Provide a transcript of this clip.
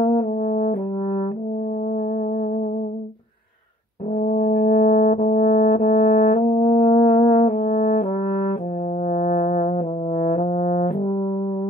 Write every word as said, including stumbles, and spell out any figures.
(no speech)